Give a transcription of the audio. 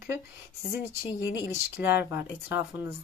Sizin için yeni ilişkiler var etrafınızda.